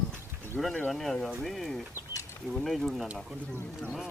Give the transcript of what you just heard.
చూడండి, ఇవన్నీ అవి ఇవి ఉన్నాయి చూడండి అన్న.